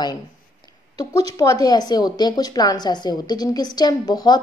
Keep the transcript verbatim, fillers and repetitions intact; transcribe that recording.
तो कुछ पौधे ऐसे होते हैं, कुछ प्लांट्स ऐसे होते हैं जिनके स्टेम बहुत।